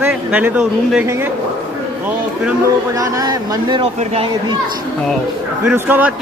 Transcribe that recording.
पहले तो रूम देखेंगे और फिर हम लोगों को जाना है मंदिर और फिर जाएंगे बीच। हाँ। फिर उसका बाद।